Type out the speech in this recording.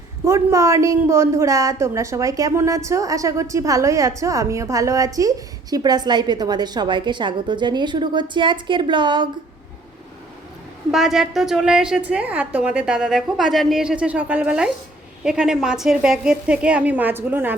Good morning বন্ধুরা, তোমরা সবাই কেমন আছো? আশা করছি ভালোই আছো, আমিও ভালো আছি। শিপ্রাস লাইফে তোমাদের সবাইকে স্বাগত জানিয়ে শুরু করছি আজকের ব্লগ। বাজার তো চলে এসেছে, আর তোমাদের দাদা দেখো বাজার নিয়ে এসেছে সকালবেলায়। এখানে মাছের ব্যাগের থেকে আমি মাছগুলো।